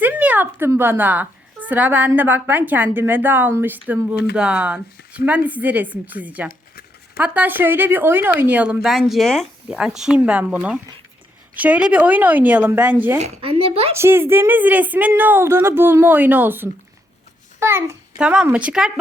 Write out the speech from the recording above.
Mi yaptın bana? Sıra bende, bak ben kendime de almıştım bundan. Şimdi ben de size resim çizeceğim. Hatta şöyle bir oyun oynayalım bence. Bir açayım ben bunu. Şöyle bir oyun oynayalım bence. Anne bak. Çizdiğimiz resmin ne olduğunu bulma oyunu olsun. Ben. Tamam mı? Çıkart.